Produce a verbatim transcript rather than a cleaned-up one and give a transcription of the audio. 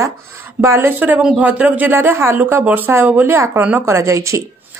ବାଲେଶ୍ୱର ଏବଂ ଭଦ୍ରକ ଜିଲ୍ଲାରେ ହାଲୁକା ବର୍ଷା ହେବ ବୋଲି ଆକଳନ କରାଯାଇଛି।